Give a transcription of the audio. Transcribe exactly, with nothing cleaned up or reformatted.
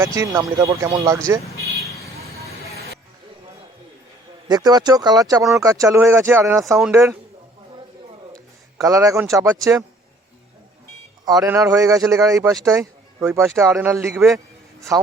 দেখাচ্ছি নাম লেখার পর কেমন লাগছে। দেখতে পাচ্ছ কালার চাপানোর কাজ চালু হয়ে গেছে। আর এনআর সাউন্ডের কালার এখন চাপাচ্ছে। আর এনআর হয়ে গেছে লেখা এই পাশটায়, ওই পাশটায় আর এনআর লিখবে। সাউন্ড।